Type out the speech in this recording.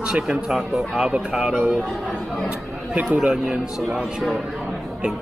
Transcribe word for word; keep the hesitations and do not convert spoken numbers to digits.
Chicken taco, avocado, pickled onion, cilantro, and